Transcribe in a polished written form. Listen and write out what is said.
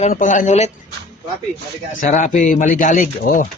Ano pangalan niyo ulit? Rapi, Maligalig. Sa Rapi Maligalig. Oo.